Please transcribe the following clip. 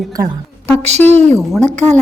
പൂക്കളാണ്. പക്ഷേ ഈ ഓണക്കാലം.